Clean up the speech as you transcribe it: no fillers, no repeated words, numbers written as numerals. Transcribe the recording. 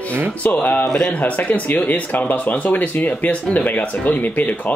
So, but then her second skill is counter plus 1. So when this unit appears in the Vanguard circle, you may pay the cost.